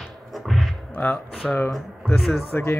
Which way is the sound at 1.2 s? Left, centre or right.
Centre.